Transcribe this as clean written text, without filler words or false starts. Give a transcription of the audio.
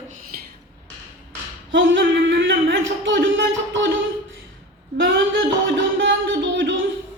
Ham nam nam nam nam. Ben çok doydum, ben çok doydum. Ben de doydum, ben de doydum.